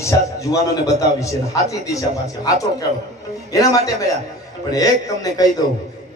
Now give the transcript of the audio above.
દિશા જુવાનોને બતાવી છે, સાચી દિશા પાછી, સાચો ખેડો એના માટે મળ્યા. પણ એક તમને કહી દઉં.